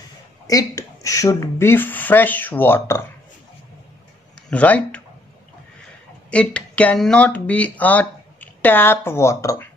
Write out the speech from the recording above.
It should be fresh water, right? It cannot be a tap water.